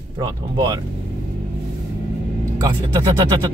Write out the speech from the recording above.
Pronto, vambora. O carro fica.